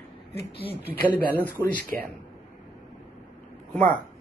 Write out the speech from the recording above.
কি তুই খালি ব্যালেন্স করিস কেন? ঘুমা।